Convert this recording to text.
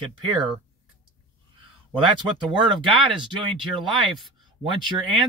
Peer. Well, that's what the Word of God is doing to your life once your